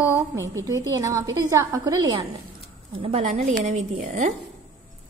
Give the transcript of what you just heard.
මේ පිටුවේ තියෙනවා අපිට ජ අකුර ලියන්න. ඔන්න බලන්න ලියන විදිය.